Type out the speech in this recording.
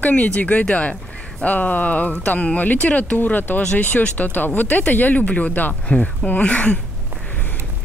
Комедии Гайдая. Там литература тоже, еще что-то. Вот это я люблю, да.